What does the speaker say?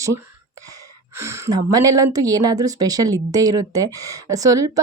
ನಮ್ಮನೇಲಂತೂ ಏನಾದರೂ ಸ್ಪೆಷಲ್ ಇದ್ದೇ ಇರುತ್ತೆ ಸ್ವಲ್ಪ.